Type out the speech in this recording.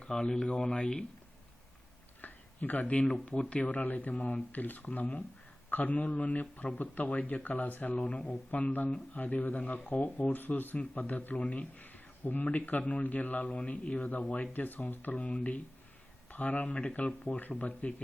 ఖాళీలుగా ఉన్నాయి. ఇంకా దీనిలో పూర్తి వివరాలు అయితే మనం తెలుసుకుందాము. కర్నూలులోని ప్రభుత్వ వైద్య కళాశాలలోను ఒప్పందం, అదేవిధంగా అవుట్సోర్సింగ్ పద్ధతిలోని ఉమ్మడి కర్నూలు జిల్లాలోని వివిధ వైద్య సంస్థల నుండి పారామెడికల్ పోస్టుల భర్తీకి.